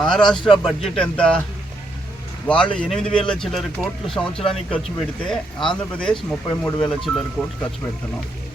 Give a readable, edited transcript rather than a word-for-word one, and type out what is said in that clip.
Maharashtra budget ఎంత? వాళ్ళు 8,000 చిల్లర కోట్లు సంవత్సరానికి ఖర్చు పెడితే ఆంధ్రప్రదేశ్ 33,000 చిల్లర కోట్లు ఖర్చు పెడుతున్నాం.